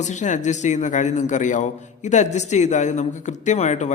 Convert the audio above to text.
Position adjust ചെയ്യുന്ന കാര്യം നിങ്ങൾക്കറിയാവോ? ഇത് അഡ്ജസ്റ്റ് ചെയ്താൽ നമുക്ക് കൃത്യമായിട്ട്.